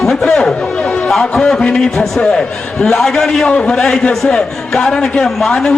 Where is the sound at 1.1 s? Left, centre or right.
Centre.